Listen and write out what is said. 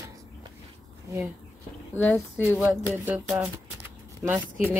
Yeah. Let's see what the divine masculine.